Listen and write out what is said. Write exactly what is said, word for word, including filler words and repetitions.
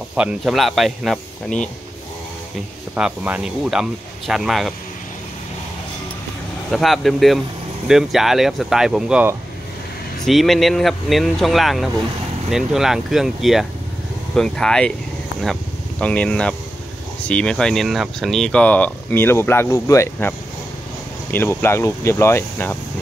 ผ่อนชำระไปนะครับอันนี้ นี่สภาพประมาณนี้อู้ดำชันมากครับ สภาพเดิมๆเดิมจ๋าเลยครับสไตล์ผมก็ สีไม่เน้นครับเน้นช่วงล่างนะผมเน้นช่วงล่างเครื่องเกียร์ เฟืองท้ายนะครับต้องเน้นนะครับ สีไม่ค่อยเน้นนะครับคันนี้ก็มีระบบลากลูกด้วยนะครับ มีระบบลากลูกเรียบร้อยนะครับ